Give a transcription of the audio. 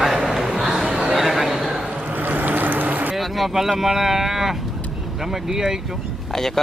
એમાં ભલા માણા તમે ગયા છો. આજે.